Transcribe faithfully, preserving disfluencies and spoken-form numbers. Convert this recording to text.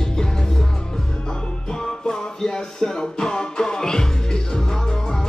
Gas up. I'ma pop off, yeah, I said I'll pop off. Hit the lotto.